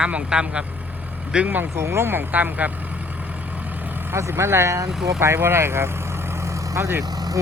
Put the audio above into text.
หม่องต่ำครับ ดึงหม่องสูงลงหม่องต่ำครับ เอาสิมาแลนทั่วไปบ่ได้ครับ เอาสิ